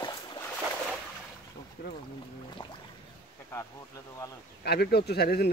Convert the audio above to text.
কার্পেটটা হচ্ছে সাইডে।